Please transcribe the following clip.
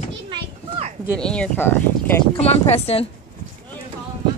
In my car. Get in your car. Okay, come on, Preston.